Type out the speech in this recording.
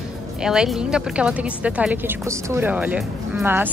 Ela é linda porque ela tem esse detalhe aqui de costura, olha. Mas